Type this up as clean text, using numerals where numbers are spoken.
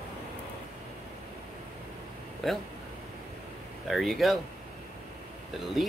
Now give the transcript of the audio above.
Well, there you go. The